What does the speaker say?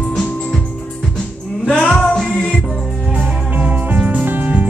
And I'll be there.